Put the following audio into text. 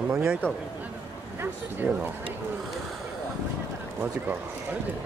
んなに焼いたの？すげえな。マジか。